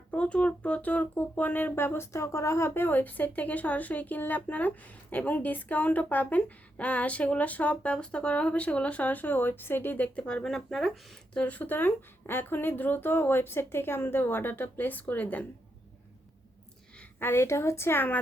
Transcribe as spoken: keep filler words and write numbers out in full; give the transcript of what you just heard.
প্রচুর প্রচুর কুপনের ব্যবস্থা করা হবে ওয়েবসাইট থেকে সরাসরি কিনলে আপনারা, এবং ডিসকাউন্টও পাবেন। সেগুলো সব ব্যবস্থা করা হবে, সেগুলো সরাসরি ওয়েবসাইটেই দেখতে পারবেন আপনারা। তো সুতরাং এখনই দ্রুত ওয়েবসাইট থেকে আমাদের অর্ডারটা প্লেস করে দেন। আর এটা হচ্ছে আমাদের।